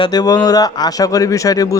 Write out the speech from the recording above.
বন্ধুরা, আশা করি বিষয়টি।